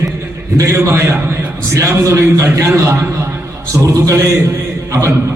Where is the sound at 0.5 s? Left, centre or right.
Right.